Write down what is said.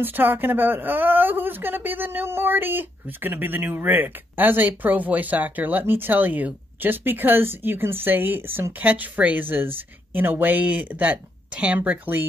Talking about, oh, who's gonna be the new Morty? Who's gonna be the new Rick? As a pro voice actor, let me tell you, just because you can say some catchphrases in a way that timbrically